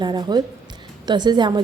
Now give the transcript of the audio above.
आहोत. तसेच यामध्ये.